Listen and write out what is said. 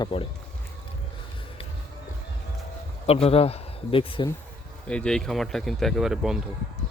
পড়ে। আপনারা দেখছেন এই যে এই খামারটা কিন্তু একেবারে বন্ধ।